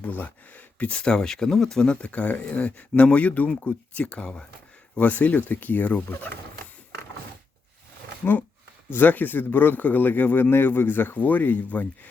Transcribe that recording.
Була підставочка. Ну, от вона така, на мою думку, цікава. Василь такі робить. Ну, захист від бронхолегеневих захворювань.